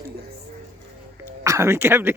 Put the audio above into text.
আমি কেমনি?